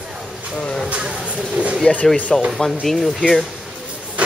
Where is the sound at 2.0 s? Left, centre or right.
Centre.